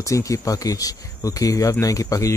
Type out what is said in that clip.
14K package. Okay, we have 9K package.